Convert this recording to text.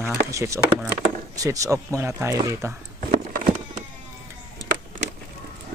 Ha, switch off muna. Switch off muna tayo dito.